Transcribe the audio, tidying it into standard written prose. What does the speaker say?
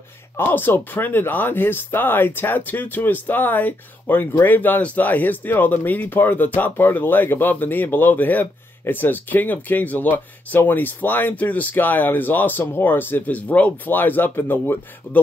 Also printed on his thigh, tattooed to his thigh, or engraved on his thigh, his, you know, the meaty part of the top part of the leg above the knee and below the hip, it says King of Kings and Lord. So when he's flying through the sky on his awesome horse, if his robe flies up in the